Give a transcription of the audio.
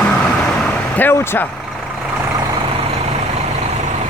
대우차.